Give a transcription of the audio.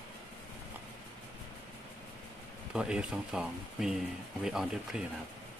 ตัว A22 มี Always On Display นะครับ